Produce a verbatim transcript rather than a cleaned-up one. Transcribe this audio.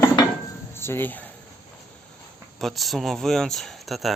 Czyli podsumowując to tak.